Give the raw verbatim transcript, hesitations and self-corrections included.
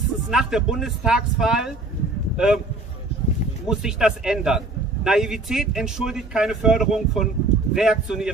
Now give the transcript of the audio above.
Nach der Bundestagswahl äh, muss sich das ändern. Naivität entschuldigt keine Förderung von reaktionären.